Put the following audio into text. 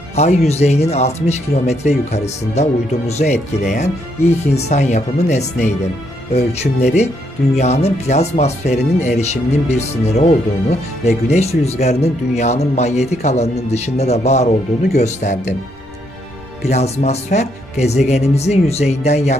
Ay yüzeyinin 60 kilometre yukarısında uydumuzu etkileyen ilk insan yapımı nesneydi. Ölçümleri Dünya'nın plazmasferinin erişiminin bir sınırı olduğunu ve güneş rüzgarının Dünya'nın manyetik alanının dışında da var olduğunu gösterdi. Plazmasfer, gezegenimizin yüzeyinden yaklaşık